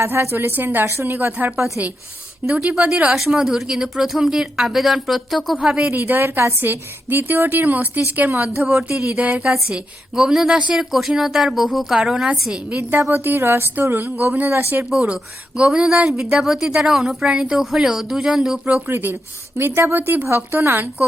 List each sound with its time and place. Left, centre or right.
0.0 s a woman's voice: right
2.7 s a woman's voice: centre
5.5 s speech: centre
5.9 s a woman's voice: right
8.8 s a woman's voice: centre
12.6 s a woman's voice: right
13.0 s a woman's voice: right
15.0 s speech: centre
18.9 s a woman's voice: right